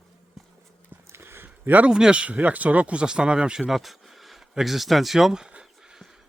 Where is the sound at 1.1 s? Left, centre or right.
Right.